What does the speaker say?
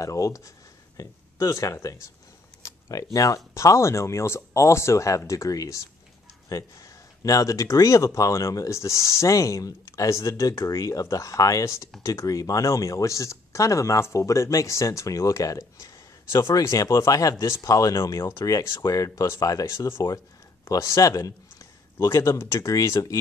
Old. Okay. Those kind of things. All right. Now, polynomials also have degrees. Okay. Now, the degree of a polynomial is the same as the degree of the highest degree monomial, which is kind of a mouthful, but it makes sense when you look at it. So, for example, if I have this polynomial, 3x squared plus 5x to the fourth plus 7, look at the degrees of